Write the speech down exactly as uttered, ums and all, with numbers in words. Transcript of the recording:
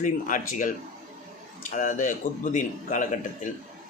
முஸ்லீம் ஆட்சிகள், அதாவது குத்புதீன் காலகட்டத்தில்.